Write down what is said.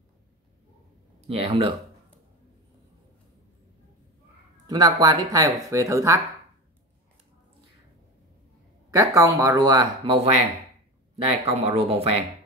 Như vậy không được. Chúng ta qua tiếp theo về thử thách. Các con bọ rùa màu vàng. Đây, con bọ rùa màu vàng.